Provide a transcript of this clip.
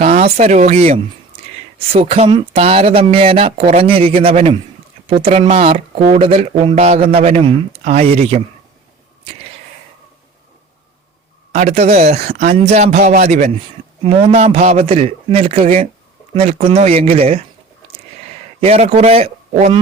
കാസരോഗിയും സുഖം താരതമ്യേന കുറഞ്ഞിരിക്കുന്നവനും പുത്രന്മാർ കൂടുതൽ ഉണ്ടാകുന്നവനും ആയിരിക്കും. അടുത്തത് അഞ്ചാം ഭാവാധിപൻ മൂന്നാം ഭാവത്തിൽ നിൽക്കുന്നു എങ്കിൽ ഏറെക്കുറെ.